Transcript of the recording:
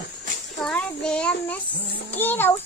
For the mosquitoes.